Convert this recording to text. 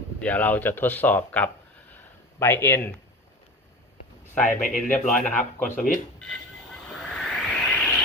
เดี๋ยวเราจะทดสอบกับ ใบเอ็น ใส่ใบเอ็นเรียบร้อยนะครับ กดสวิตช์